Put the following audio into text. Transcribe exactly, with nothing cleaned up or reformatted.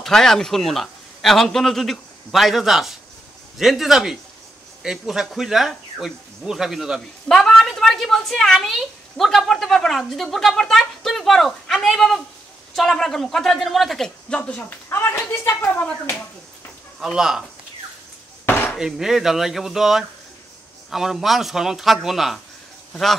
কথাই আমি শুনবো না। এখন তো যদি বাইরে যাস, জেনতে যাবি, এই পোশাক খুইলা ওই বোরখা কিনে যাবি। বাবা আমি তোমার কি বলছি, আমি বোরকা পরতে পারবো না। যদি বোরকা পরতে হয় তুমি পরো, আমি এইভাবে চলাফেরা করবো। কথাটা যেন মনে থাকে যত সব। আমার খালি ডিস্টার্ব করো বাবা তুমি আমাকে। আল্লাহ, এই মেয়ে দাঁড়াইকে বোধ হয় আমার মান সম্মান থাকবো না।